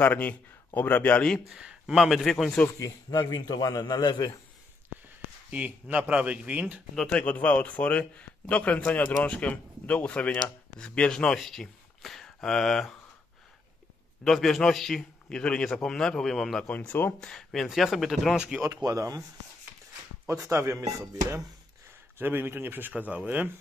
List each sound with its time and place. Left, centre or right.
0.0 s a man's voice: left
1.5 s a sound: centre
2.0 s speech: centre
2.8 s a man's voice: left
5.5 s speech: right
7.1 s a man's voice: left
10.8 s speech: centre
14.2 s a man's voice: centre
16.6 s a man's voice: left
17.2 s a man's voice: centre
18.3 s speech: centre
18.7 s speech: right
20.5 s speech: right
22.2 s speech: right